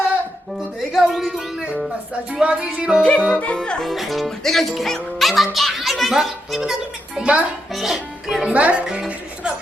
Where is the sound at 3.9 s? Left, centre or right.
Centre.